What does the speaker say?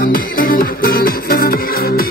(no speech)